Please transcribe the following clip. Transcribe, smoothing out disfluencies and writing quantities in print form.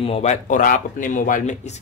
Mobile और आप अपने मोबाइल में इस।